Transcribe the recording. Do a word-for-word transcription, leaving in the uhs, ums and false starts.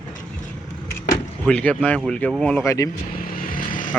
Wheel Cape নাই, wheel capo মই লগাই দিম।